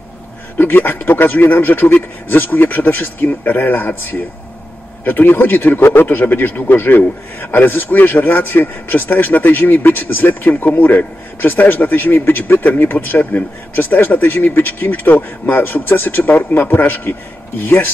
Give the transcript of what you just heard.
Drugi akt pokazuje nam, że człowiek zyskuje przede wszystkim relacje. Że tu nie chodzi tylko o to, że będziesz długo żył, ale zyskujesz relacje, przestajesz na tej ziemi być zlepkiem komórek, przestajesz na tej ziemi być bytem niepotrzebnym, przestajesz na tej ziemi być kimś, kto ma sukcesy czy ma porażki. Jest.